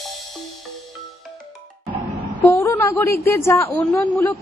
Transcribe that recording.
পৌর নাগরিকদের যা উন্নয়নমূলক।